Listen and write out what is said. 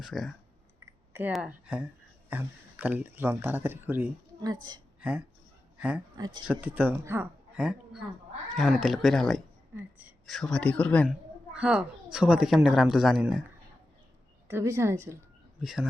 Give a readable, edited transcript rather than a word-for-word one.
গেছে। কেয়া? হ্যাঁ, এখন তাহলে লন তাড়াতাড়ি করি। আচ্ছা। হ্যাঁ হ্যাঁ। আচ্ছা। সত্যি তো? হ্যাঁ। হ্যাঁ। হ্যাঁ। এখন তাহলে কইরা হালাই। আচ্ছা। সোফাতেই করবেন? হ্যাঁ। সোফাতে কেমনে করে আমি তো জানি না। তো বিছানায় চল। বিছানা।